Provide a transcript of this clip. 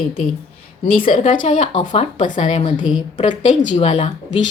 येते. निसर्गाच्या या अफाट पसाऱ्यामध्ये प्रत्येक जीवाला.